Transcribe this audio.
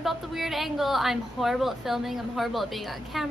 About the weird angle, I'm horrible at filming, I'm horrible at being on camera.